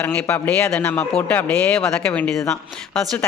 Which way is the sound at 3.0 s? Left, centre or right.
Right.